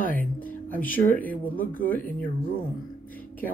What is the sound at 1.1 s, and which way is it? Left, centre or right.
Speech, centre.